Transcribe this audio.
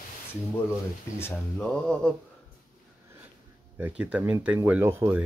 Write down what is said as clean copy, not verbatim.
Símbolo de Peace and Love. Y aquí también tengo el ojo de